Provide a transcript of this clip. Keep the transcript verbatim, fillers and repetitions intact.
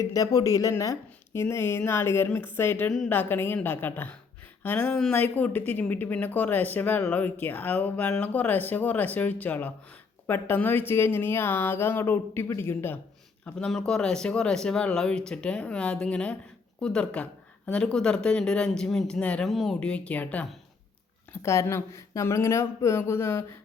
ഇതിന്റെ പൊടിയിൽ തന്നെ ഈ ഈ നാളികേരം മിക്സായിട്ട് ഉണ്ടാക്കണമെങ്കിൽ ഉണ്ടാക്കാം കേട്ടോ. അങ്ങനെ നന്നായി കൂട്ടി തിരുമ്പിയിട്ട് പിന്നെ കുറേശ്ശെ വെള്ളം ഒഴിക്കുക. ആ വെള്ളം കുറേശ്ശെ കുറേശ്ശെ ഒഴിച്ചോളൂ. പെട്ടെന്ന് ഒഴിച്ച് കഴിഞ്ഞിട്ടുണ്ടെങ്കിൽ ആകെ അങ്ങോട്ട് ഒട്ടി പിടിക്കും കേട്ടോ. അപ്പോൾ നമ്മൾ കുറേശ്ശെ കുറേശ്ശെ വെള്ളം ഒഴിച്ചിട്ട് അതിങ്ങനെ കുതിർക്കുക. എന്നിട്ട് കുതിർത്ത് കഴിഞ്ഞിട്ട് ഒരു അഞ്ച് മിനിറ്റ് നേരം മൂടി വയ്ക്കുക കേട്ടോ. കാരണം നമ്മളിങ്ങനെ.